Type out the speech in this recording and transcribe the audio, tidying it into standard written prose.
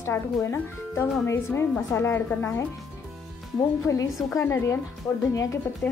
Start हुए ना, तब हमें इसमें मसाला ऐड करना है। मूंगफली, सूखा नारियल और धनिया के पत्ते।